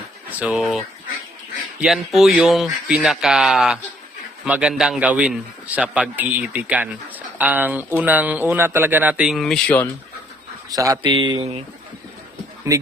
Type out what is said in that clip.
So, yan po yung pinaka magandang gawin sa pag-iitikan. Ang unang-una talaga nating misyon sa ating